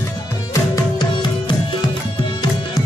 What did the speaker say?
(no speech)